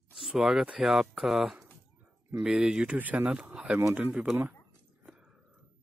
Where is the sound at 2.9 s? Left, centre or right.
Right.